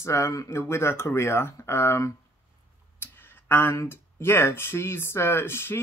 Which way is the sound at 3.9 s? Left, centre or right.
Left.